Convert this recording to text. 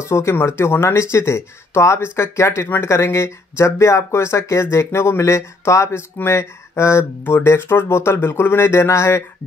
पशुओं की मृत्यु होना निश्चित है। तो आप इसका क्या ट्रीटमेंट करेंगे? जब भी आपको ऐसा केस देखने को मिले तो आप इसमें डेक्सट्रोज बोतल बिल्कुल भी नहीं देना है।